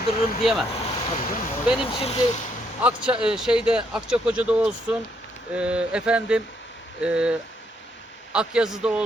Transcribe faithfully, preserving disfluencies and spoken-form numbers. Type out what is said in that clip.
Kaldırırım diyemem. Tabii canım. Benim şimdi Akça e, şeyde Akçakoca'da olsun, e, efendim e, Akyazı'da olsun.